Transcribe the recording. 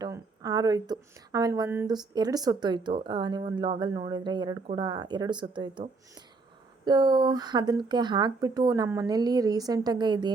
ಆರೋಯ್ತು. ಆಮೇಲೆ ಒಂದು ಎರಡು ಸತ್ತೋಯ್ತು. ನೀವು ಒಂದು ಲಾಗಲ್ಲಿ ನೋಡಿದರೆ ಎರಡು ಕೂಡ ಎರಡು ಸತ್ತೋಯ್ತು. ಸೊ ಅದಕ್ಕೆ ಹಾಕಿಬಿಟ್ಟು ನಮ್ಮ ಮನೇಲಿ ರೀಸೆಂಟಾಗಿ.